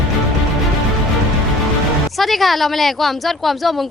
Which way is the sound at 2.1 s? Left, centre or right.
Centre.